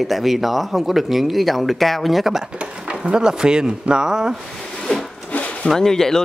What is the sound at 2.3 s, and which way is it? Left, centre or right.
Speech, centre.